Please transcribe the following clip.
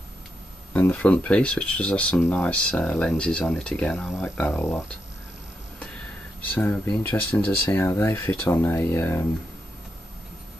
And the front piece, which does have some nice lenses on it again. I like that a lot. So it'll be interesting to see how they fit on a